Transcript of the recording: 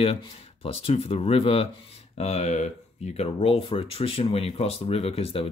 +2 for the river. You've got to roll for attrition when you cross the river because they were